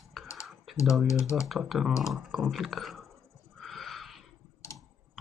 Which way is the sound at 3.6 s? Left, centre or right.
Centre.